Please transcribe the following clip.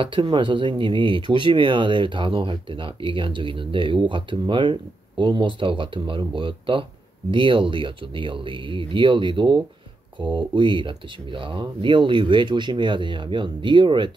같은 말 선생님이 조심해야 될 단어 할 때 나 얘기한 적이 있는데 요 같은 말 almost하고 같은 말은 뭐였다? nearly였죠. nearly. nearly도 거의 란 뜻입니다. nearly 왜 조심해야 되냐면 near의